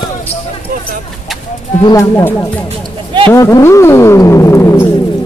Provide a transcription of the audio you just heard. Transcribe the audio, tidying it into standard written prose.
Sige lang po. For three.